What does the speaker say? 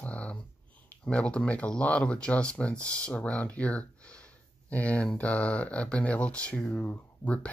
I'm able to make a lot of adjustments around here, and I've been able to repair.